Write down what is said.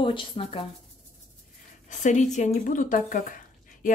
Чеснока. Солить я не буду, так как я